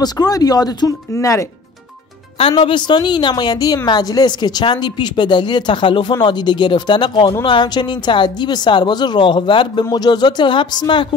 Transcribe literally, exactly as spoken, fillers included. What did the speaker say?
Subscribe یادتون نره. عنابستانی، نماینده مجلس که چندی پیش به دلیل تخلف و نادیده گرفتن قانون و همچنین تعدی به سرباز راهور به مجازات حبس محکوم.